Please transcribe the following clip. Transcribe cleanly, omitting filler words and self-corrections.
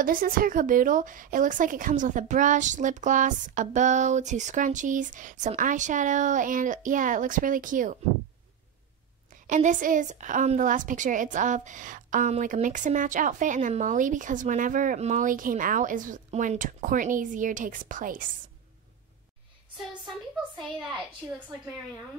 This is her caboodle. It looks like it comes with a brush, lip gloss, a bow, two scrunchies, some eyeshadow, and yeah, it looks really cute. And this is the last picture. It's of like a mix and match outfit, and then Molly, because whenever Molly came out is when Courtney's year takes place. So some people say that she looks like Marianne.